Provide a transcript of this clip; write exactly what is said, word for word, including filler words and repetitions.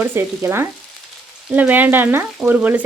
சேர்த்திக்கலாம். இல்லை வேண்டான்னா ஒரு பல்.